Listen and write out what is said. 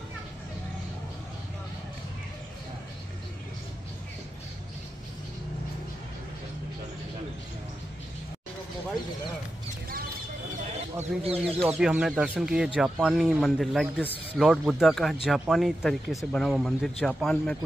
अभी जो ये जो अभी हमने दर्शन किए जापानी मंदिर, लाइक this Lord Buddha का जापानी तरीके से बना हुआ मंदिर। जापान में कुछ।